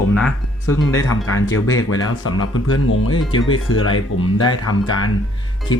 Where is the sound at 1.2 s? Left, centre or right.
Left.